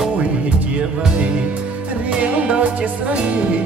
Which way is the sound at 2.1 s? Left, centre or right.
Right.